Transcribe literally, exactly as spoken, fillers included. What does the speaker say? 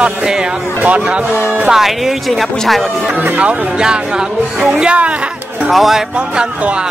A ครับบอลครับ สายนี้จริงๆครับผู้ชายคนนี้ เอาถุงยางครับ ถุงยางฮะ เอาไว้ป้องกันตัว